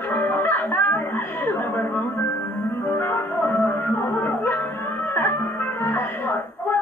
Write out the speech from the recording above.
That went wrong.